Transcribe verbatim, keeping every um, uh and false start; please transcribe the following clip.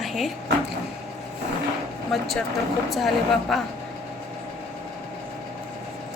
आहे. मच्छर तर खूप झाले बापा.